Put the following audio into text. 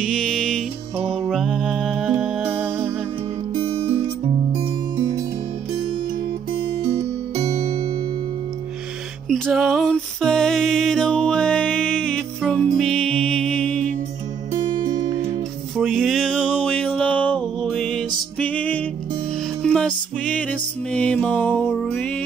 Be alright. Don't fade away from me, for you will always be my sweetest memory.